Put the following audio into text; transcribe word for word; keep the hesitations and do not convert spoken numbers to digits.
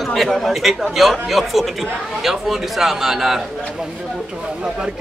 Yo yo fondu yo fondu sama laara.